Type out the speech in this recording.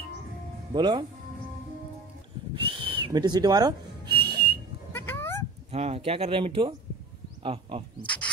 बोलो मिट्टू, सीटी मारो। हाँ, क्या कर रहे हैं मिट्टू? आ।